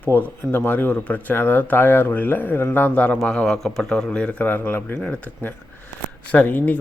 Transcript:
போதும். இந்த மாதிரி ஒரு பிரச்சனை, அதாவது தாயார் வழியில் இரண்டாம் தாரமாக வாக்கப்பட்டவர்கள் இருக்கிறார்கள் அப்படின்னு எடுத்துக்கங்க. சரி, இன்றைக்கி.